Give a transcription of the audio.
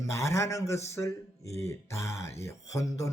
말하는 것을 다 혼돈.